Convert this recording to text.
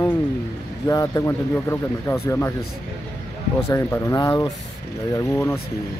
Ya tengo entendido, creo que el mercado Ciudad Majes todos se han empadronados, y hay algunos, y